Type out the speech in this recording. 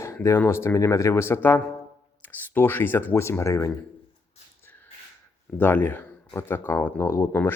90 мм висота, 168 гривень. Далі, отака от лот номер.